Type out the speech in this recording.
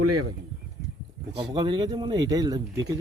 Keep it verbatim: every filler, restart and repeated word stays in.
গলে যাবে কিন্তু। পোকা ফোকা বেরিয়ে গেছে, মানে এটাই দেখে।